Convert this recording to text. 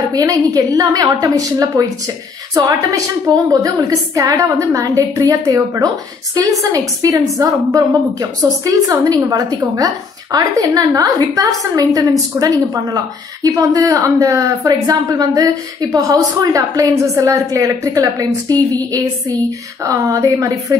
இருக்கும். ஏன்னா இன்னைக்கு எல்லாமே ஆட்டோமேஷன்ல போயிடுச்சு. ஸோ ஆட்டோமேஷன் போகும்போது உங்களுக்கு ஸ்கேடா வந்து மேண்டேட்ரியா தேவைப்படும். Skills and experience தான் ரொம்ப ரொம்ப முக்கியம். ஸோ ஸ்கில்ஸை வந்து நீங்க வளர்த்திக்கோங்க. அடுத்து என்னன்னா repairs and maintenance கூட நீங்க பண்ணலாம். இப்போ வந்து அந்த ஃபார் எக்ஸாம்பிள் வந்து இப்போ house hold appliances எல்லாம் இருக்குல்ல, electrical appliances, TV, AC, அதே மாதிரி ஃப்ரிட்ஜ்.